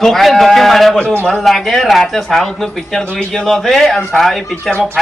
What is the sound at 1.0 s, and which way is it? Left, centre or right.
Speech, left.